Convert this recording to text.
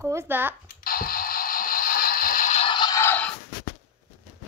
Go with that.